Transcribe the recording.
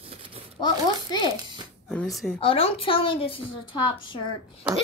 What's this? Let me see. Oh, don't tell me this is a top shirt.